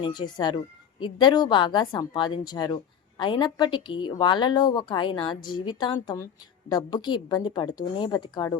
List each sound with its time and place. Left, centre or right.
0.0 s speech: centre